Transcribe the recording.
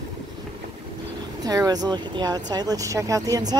There was a look at the outside. Let's check out the inside.